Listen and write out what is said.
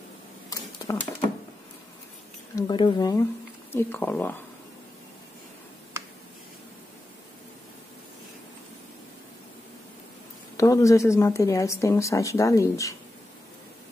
Pronto. Agora eu venho e colo, ó. Todos esses materiais tem no site da Lid.